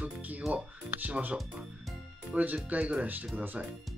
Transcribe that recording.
腹筋をしましょう。これ10回ぐらいしてください。